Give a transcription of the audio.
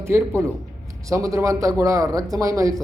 తీర్పులు. సముద్రం అంతా కూడా రక్తమయమవుతుంది.